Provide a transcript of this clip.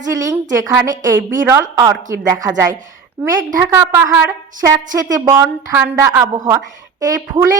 দার্জিলিং, যেখানে এই বিরল অর্কিড দেখা যায়। মেঘ ঢাকা পাহাড়, স্যাঁতসেঁতে বন, ঠান্ডা আবহাওয়া এই ফুলে।